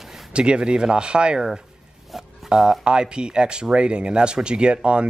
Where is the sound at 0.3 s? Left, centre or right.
Right.